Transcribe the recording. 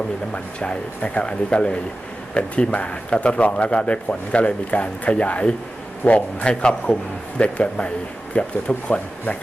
มีน้ำมันใช้นะครับ อันนี้ก็เลยเป็นที่มาก็ทดลองแล้วก็ได้ผลก็เลยมีการขยายวงให้ครอบคลุมเด็กเกิดใหม่เกือบจะทุกคนนะ